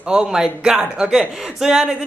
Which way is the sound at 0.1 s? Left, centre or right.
Centre.